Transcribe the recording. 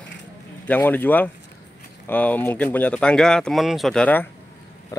Yang mau dijual, mungkin punya tetangga, teman, saudara.